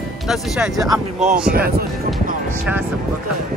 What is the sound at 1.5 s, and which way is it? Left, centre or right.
Speech, right.